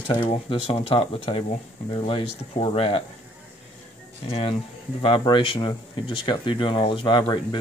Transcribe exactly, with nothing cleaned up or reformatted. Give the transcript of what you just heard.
Table, this on top of the table, and there lays the poor rat. And the vibration of, he just got through doing all his vibrating business.